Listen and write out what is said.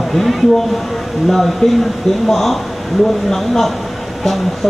Tiếng chuông, lời kinh, tiếng mõ luôn lắng đọng trong sâu.